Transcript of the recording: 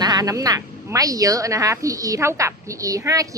นะคะ น้ำหนักไม่เยอะนะคะ PE เท่ากับ PE 5